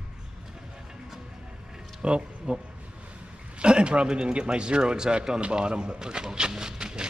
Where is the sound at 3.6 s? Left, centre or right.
Right.